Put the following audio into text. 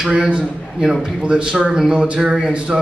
Friends, you know, people that serve in military and stuff.